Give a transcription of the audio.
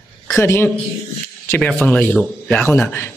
客厅这边封了一路，然后呢，